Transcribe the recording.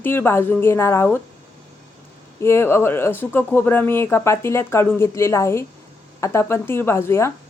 तीळ भाजून घेणार आहोत. हे सुकं खोबरं मी एका पातेल्यात काढून घेतलेलं आहे. आता आपण तीळ भाजूया.